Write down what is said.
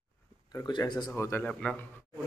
तो कुछ ऐसा सा होटल है अपना।